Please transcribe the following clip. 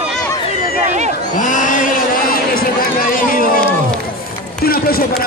¡Ay, que se te ha caído! Un aplauso para